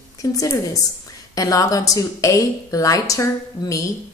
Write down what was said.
Consider this and log on to A Lighter Me.